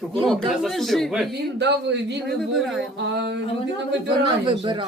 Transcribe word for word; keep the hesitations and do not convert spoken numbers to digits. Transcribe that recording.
Прокурор, я Ми засудив. Ви. Він дав вільну волю, вибираємо. А а людина вона вибирає. Вона вибирає.